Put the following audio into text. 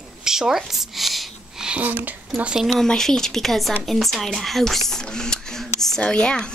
Shorts and nothing on my feet because I'm inside a house. So yeah.